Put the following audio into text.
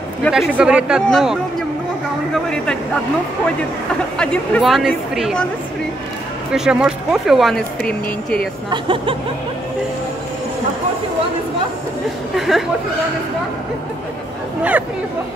Наташа говорит, одно. Одно мне много, он говорит, одно входит. Один плюс один. One Is free. One is free. Слушай, а может, кофе one is free, мне интересно. А кофе one is one? Кофе one is one? No free.